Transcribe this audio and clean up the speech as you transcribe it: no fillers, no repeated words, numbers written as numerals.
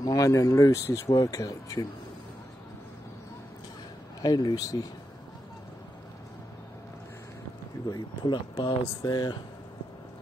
Mine and Lucy's workout gym. Hey Lucy. You've got your pull-up bars there.